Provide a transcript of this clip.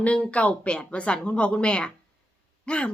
198 ว่าซั่นคุณพ่อคุณแม่ งาม